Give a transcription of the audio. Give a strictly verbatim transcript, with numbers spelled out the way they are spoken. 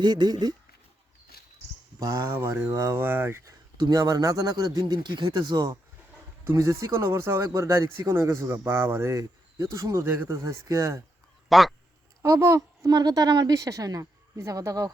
দেই দেই দেই। বাবা রে বাবা, তুমি আমার না জানা করে দিন দিন কি খাইতেছ? তুমি যে চিকন হবার চাও, একবার ডাইরেক্ট চিকন হয়ে গেছো গা। বাবা রে, এত সুন্দর দেখাইতেছ আজকে। ও বউ, তোমার কথা আর আমার বিশ্বাস হয় না, মিছা কথা কও।